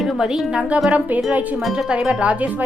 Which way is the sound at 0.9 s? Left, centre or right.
Right.